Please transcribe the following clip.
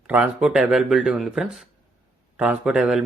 Transport availability ఉంది friends. Transport availability.